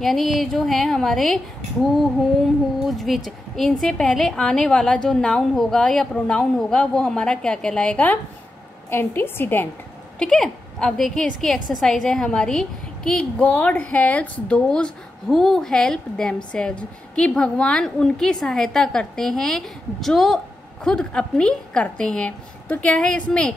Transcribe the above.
यानी ये जो है हमारे who, whom, whose, विच, इनसे पहले आने वाला जो नाउन होगा या प्रोनाउन होगा वो हमारा क्या कहलाएगा? एंटीसीडेंट। ठीक है, अब देखिए इसकी एक्सरसाइज है हमारी कि God helps those who help themselves, कि भगवान उनकी सहायता करते हैं जो खुद अपनी करते हैं। तो क्या है इसमें?